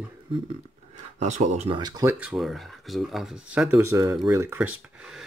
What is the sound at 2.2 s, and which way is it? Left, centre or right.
Speech, centre.